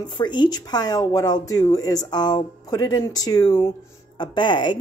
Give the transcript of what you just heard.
For each pile, what I'll do is I'll put it into a bag.